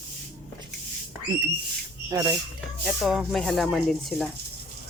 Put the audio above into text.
Aray. Ito, may halaman din sila.